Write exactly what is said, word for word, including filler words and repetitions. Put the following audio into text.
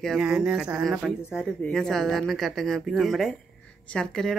ഞാൻ സാധാരണ പഞ്ചസാര ഞാൻ സാധാരണ കട്ടൻ കാപ്പിക്ക് നമ്മുടെ ശർക്കരയുടെ.